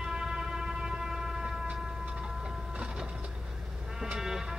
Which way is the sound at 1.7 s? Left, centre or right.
Right.